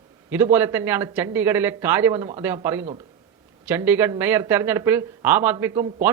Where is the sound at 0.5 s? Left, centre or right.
Centre.